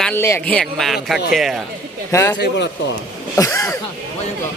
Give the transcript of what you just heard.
านแรกแหกมานคักแท้ฮะ ใช่บลต่อ ว่ายังก่อน